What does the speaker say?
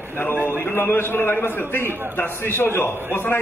いろんな催し物がありますけど、ぜひ脱水症状起こさない。